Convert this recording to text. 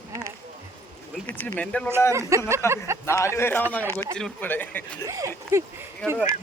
ഇവൾക്ക് ഇച്ചിരി മെന്റൽ ഉള്ള നാലുപേരാവുന്ന ഞങ്ങൾ കൊച്ചിനുൾപ്പെടെ. ഇങ്ങോട്ട് വാ.